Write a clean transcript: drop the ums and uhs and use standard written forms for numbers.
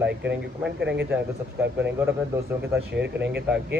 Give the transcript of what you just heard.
Like करेंगे, comment करेंगे, channel को सब्सक्राइब करेंगे और अपने दोस्तों के साथ शेयर करेंगे ताकि।